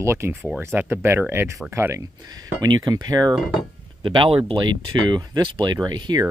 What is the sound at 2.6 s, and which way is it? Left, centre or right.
Speech, right.